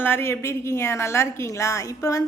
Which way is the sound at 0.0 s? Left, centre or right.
Left.